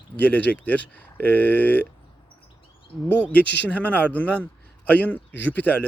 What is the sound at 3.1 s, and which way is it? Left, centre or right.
Speech, left.